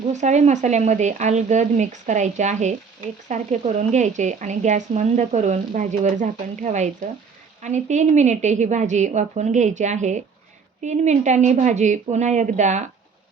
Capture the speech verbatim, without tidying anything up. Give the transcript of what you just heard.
घोसाळे मसाल्यामध्ये अलगद मिक्स करायचे आहे. एकसारखे करून घ्यायचे आणि गॅस मंद करून भाजीवर झाकण ठेवायचं आणि तीन मिनिटे ही भाजी वाफवून घ्यायची आहे. तीन मिनिटांनी भाजी पुन्हा एकदा.